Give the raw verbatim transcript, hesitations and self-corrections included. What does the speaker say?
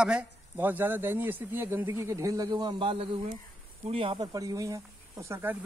है, बहुत ज़्यादा दयनीय स्थिति है। गंदगी के ढेर लगे हुए हैं, अंबार लगे हुए हैं, कूड़ी यहाँ पर पड़ी हुई है और सरकारी।